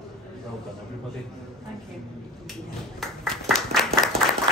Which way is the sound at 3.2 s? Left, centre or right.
Centre.